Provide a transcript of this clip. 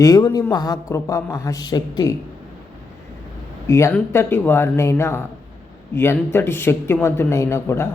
దేవుని మహాకృప మహాశక్తి ఎంతటి వారినైనా, ఎంతటి శక్తివంతునైనా కూడా.